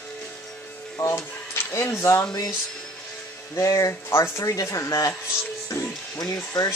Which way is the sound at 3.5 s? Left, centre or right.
Left.